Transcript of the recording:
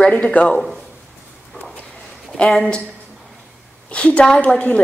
Ready to go. And he died like he lived.